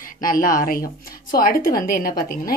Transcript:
நல்லா அரையும். ஸோ அடுத்து வந்து என்ன பார்த்தீங்கன்னா,